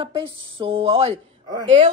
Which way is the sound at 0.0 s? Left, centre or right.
Right.